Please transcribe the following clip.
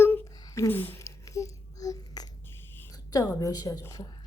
숫자가 몇이야 저거?